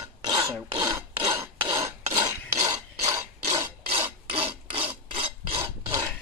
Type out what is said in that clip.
So.